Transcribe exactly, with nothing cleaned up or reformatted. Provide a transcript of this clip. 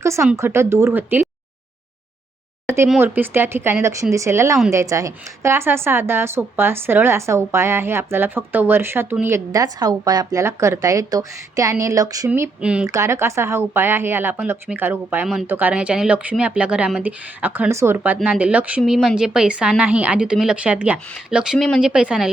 संकट दूर होतील. ते मोरपीस त्या ठिकाणी दक्षिण दिशेला लावून द्यायचं आहे. तर असा साधा सोपा सरळ असा उपाय आहे. आपल्याला फक्त वर्षातून एकदाच हा उपाय आपल्याला करता येतो. त्याने लक्ष्मी कारक असा हा उपाय आहे. याला आपण लक्ष्मीकारक उपाय म्हणतो, कारण याच्याने लक्ष्मी आपल्या घरामध्ये अखंड स्वरूपात नांदेल. लक्ष्मी म्हणजे पैसा नाही, आधी तुम्ही लक्षात घ्या. लक्ष्मी म्हणजे पैसा नाही.